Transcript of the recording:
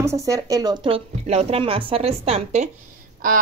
Vamos a hacer la otra masa restante.